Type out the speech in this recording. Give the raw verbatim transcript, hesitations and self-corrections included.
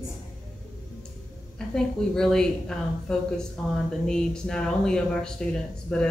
I think we really um, focus on the needs not only of our students, but